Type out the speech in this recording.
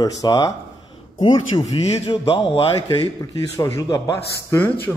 Conversar. Curte o vídeo, dá um like aí, porque isso ajuda bastante.